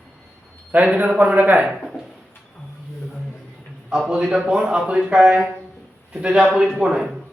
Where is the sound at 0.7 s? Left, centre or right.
Right.